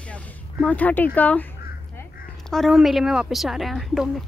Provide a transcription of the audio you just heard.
माथा टेका और हम मेले में वापस आ रहे हैं।